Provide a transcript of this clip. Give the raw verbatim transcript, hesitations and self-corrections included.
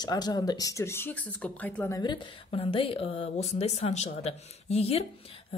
Ар жағында үштер шексіз көп қайталана береді, мынандай, осындай сан шығады. Егер.